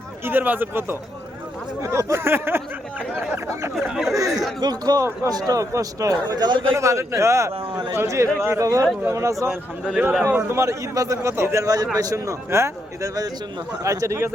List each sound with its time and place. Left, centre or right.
0.3 s speech: right
1.8 s speech: right
2.2 s speech: right
3.8 s speech: centre
4.1 s a man's voice: right
4.6 s speech: right
5.5 s a man's voice: right
6.7 s a man's voice: right
9.8 s speech: centre
10.3 s speech: right
10.9 s a man's voice: right
11.6 s a man's voice: right